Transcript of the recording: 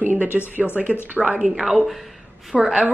That just feels like it's dragging out forever.